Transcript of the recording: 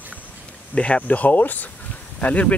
They have the holes a little bit.